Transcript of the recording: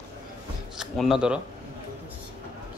অন্য ধরো।